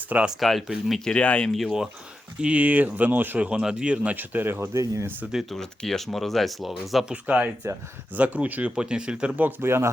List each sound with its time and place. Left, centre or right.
0.3 s speech: centre
1.5 s speech: centre
2.4 s speech: centre
4.7 s speech: right
5.3 s speech: centre
5.5 s speech: centre
7.0 s speech: centre
9.3 s speech: right